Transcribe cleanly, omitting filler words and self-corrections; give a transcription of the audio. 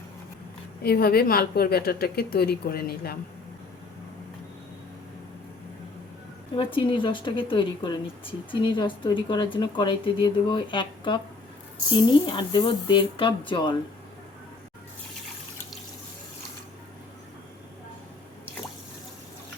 এইভাবে মালপোয়ার ব্যাটারটাকে তৈরি করে নিলাম। এবার চিনির রসটাকে তৈরি করে নিচ্ছি। চিনির রস তৈরি করার জন্য কড়াইতে দিয়ে দেবো 1 কাপ চিনি আর দেবো 1.5 কাপ জল।